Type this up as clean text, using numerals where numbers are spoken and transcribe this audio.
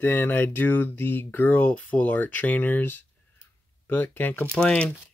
than I do the girl full art trainers, but can't complain.